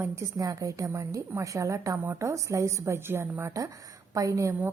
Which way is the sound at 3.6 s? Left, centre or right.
Right.